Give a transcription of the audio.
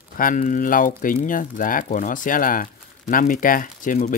Khăn lau kính nhá, giá của nó sẽ là 50k trên một bịch.